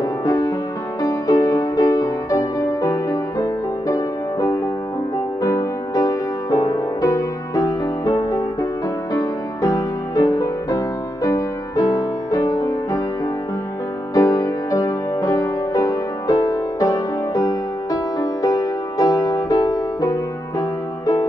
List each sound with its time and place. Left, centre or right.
0.2 s music: left
14.1 s music: left